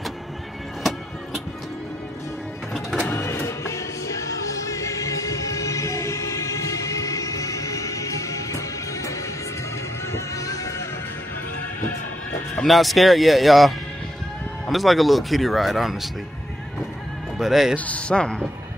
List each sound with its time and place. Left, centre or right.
3.0 s music: left
12.6 s speech: centre
17.4 s speech: centre
17.7 s speech: centre